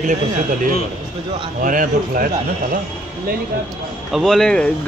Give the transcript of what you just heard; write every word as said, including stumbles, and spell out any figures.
के लिए प्रसिद्ध अलीगढ़। हमारे यहाँ दो ठलाए थे ना ताला। अब बोले।